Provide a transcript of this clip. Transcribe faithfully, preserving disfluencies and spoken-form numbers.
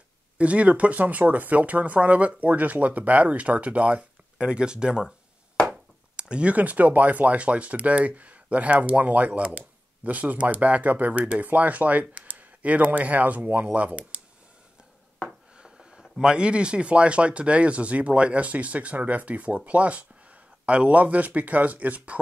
is either put some sort of filter in front of it or just let the battery start to die and it gets dimmer. You can still buy flashlights today that have one light level. This is my backup everyday flashlight. It only has one level. My E D C flashlight today is the Zebralight S C six hundred F D four Plus. I love this because it's